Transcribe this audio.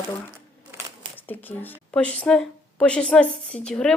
Ось такий. По 16 гривень.